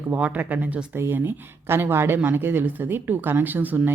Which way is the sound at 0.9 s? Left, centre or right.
Right.